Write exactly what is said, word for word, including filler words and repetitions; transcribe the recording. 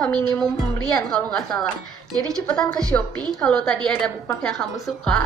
Minimum pembelian kalau nggak salah. Jadi cepetan ke Shopee kalau tadi ada bookmark yang kamu suka.